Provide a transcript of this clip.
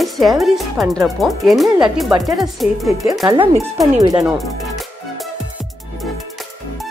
Savouries பண்றப்போ எண்ணெய் இல்லாட்டி பட்டரை சேர்த்துட்டு நல்லா மிக்ஸ் பண்ணி விடணும்.